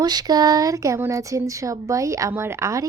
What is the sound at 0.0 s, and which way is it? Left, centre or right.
Speech, right.